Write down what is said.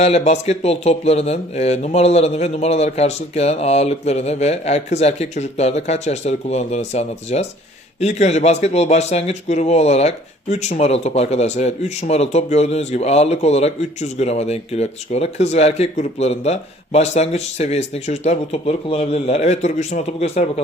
Basketbol toplarının numaralarını ve numaralara karşılık gelen ağırlıklarını ve kız erkek çocuklarda kaç yaşları kullanıldığını size anlatacağız. İlk önce basketbol başlangıç grubu olarak 3 numaralı top arkadaşlar. Evet, 3 numaralı top gördüğünüz gibi ağırlık olarak 300 grama denk geliyor yaklaşık olarak. Kız ve erkek gruplarında başlangıç seviyesindeki çocuklar bu topları kullanabilirler. Evet Doruk, 3 numaralı topu göster bakalım.